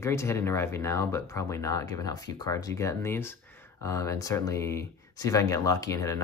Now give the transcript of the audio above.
Great to hit an Niraivi now, but probably not given how few cards you get in these. And certainly see if I can get lucky and hit a